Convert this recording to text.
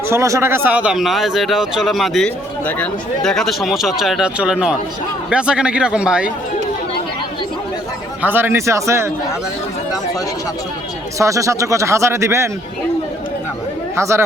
1600 টাকা চাওয়া দাম না। এই যে এটা হচ্ছে হলো মাদি, দেখেন দেখাতে সমস্যা হচ্ছে। এটা হচ্ছে হলো নর। বেচা কেনা কিরকম ভাই? হাজারের নিচে আছে? দাম 600-700 করছে। 600-700 করছে। হাজারে দিবেন? হাজারে।